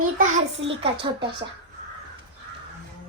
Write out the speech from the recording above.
इथं हर्षलिका छोट्याशा.